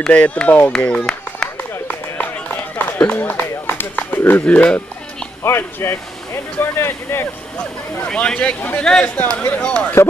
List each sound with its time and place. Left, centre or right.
0.1 s speech: centre
0.7 s a sound: centre
1.9 s run: left
4.5 s speech: left
5.4 s speech: left
8.0 s speech: centre
8.8 s speech: centre
9.1 s speech: left